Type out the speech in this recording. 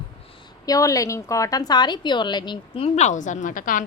Pure linen cotton saree, pure linen blouse అనమాట.